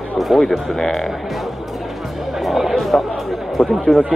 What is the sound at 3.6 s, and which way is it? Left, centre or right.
Speech, centre.